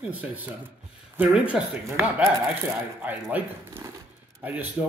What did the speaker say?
I'm going to say 7. They're interesting. They're not bad. Actually, I like them. I just don't.